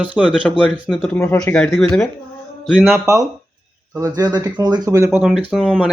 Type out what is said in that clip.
এদের সবগুলো টিক্স তো তোমরা সরাসরি গাইড থেকে পেয়ে যাবে। যদি না পাও তাহলে যে টিক্স দেখছো, এদের প্রথম টিক্স মানে।